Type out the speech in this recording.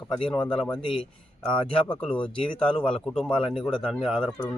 1500 మంది అధ్యాపకులు జీవితాలు, వాళ్ళ కుటుంబాలన్నీ కూడా దాని మీద ఆధారపడి.